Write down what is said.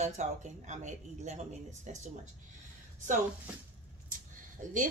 Done talking. I'm at 11 minutes. That's too much. So this.